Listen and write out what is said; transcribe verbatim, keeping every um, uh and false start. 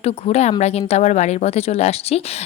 একটু ঘুরে আমরা কিন্তু আবার বাড়ির পথে চলে আসছি।